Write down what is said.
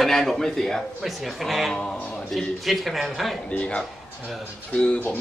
คะแนนบอกไม่เสีย ไม่เสียคะแนน อ๋อดี คิดคะแนนให้ ดีครับ เออ คือผม